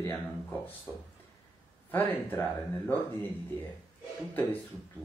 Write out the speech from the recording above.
Hanno un costo. Fare entrare nell'ordine di idee tutte le strutture.